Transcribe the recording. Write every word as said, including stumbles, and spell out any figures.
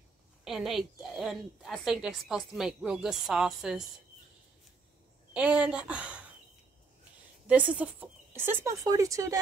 And they and I think they're supposed to make real good sauces. And this is a, is this my forty-two day?